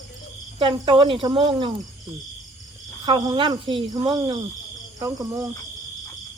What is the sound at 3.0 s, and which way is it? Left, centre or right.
Speech, centre.